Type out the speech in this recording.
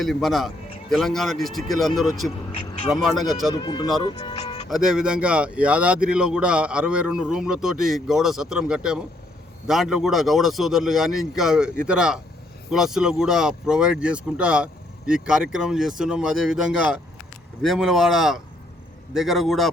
మన తెలంగాణ డిస్టిక్లో అందరూ వచ్చి బ్రహ్మాండంగా చదువుకుంటున్నారు. అదేవిధంగా యాదాద్రిలో కూడా 62 రూమ్లతోటి గౌడ సత్రం కట్టాము. దాంట్లో కూడా గౌడ సోదరులు కానీ ఇంకా ఇతర కులస్తులు కూడా ప్రొవైడ్ చేసుకుంటా ఈ కార్యక్రమం చేస్తున్నాం. అదేవిధంగా వేములవాడ దగ్గర కూడా.